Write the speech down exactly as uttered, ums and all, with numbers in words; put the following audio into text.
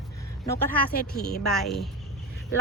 นกกระทาเศรษฐีใบ